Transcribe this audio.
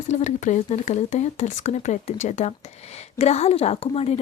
వారికి ప్రయోజనాలు కలుగుతాయో తెలుసుకునే ప్రయత్నం చేద్దాం. గ్రహాలు రాకుమారుడైన.